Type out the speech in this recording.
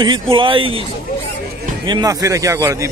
Vídeo por lá e viemos na feira aqui agora de